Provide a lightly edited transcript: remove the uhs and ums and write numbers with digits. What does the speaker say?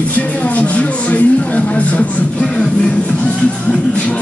You already know how it's going down, man.